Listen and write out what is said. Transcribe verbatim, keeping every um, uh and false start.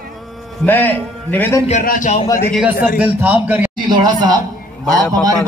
मैं निवेदन करना चाहूंगा, देखिएगा सब दिल थाम कर। लोढ़ा साहब, आप हमारे।